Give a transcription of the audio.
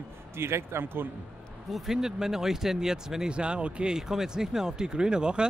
direkt am Kunden. Wo findet man euch denn jetzt, wenn ich sage, okay, ich komme jetzt nicht mehr auf die Grüne Woche?